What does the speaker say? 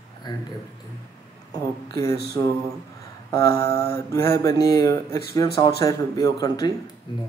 and everything. Okay, so do you have any experience outside of your country? No.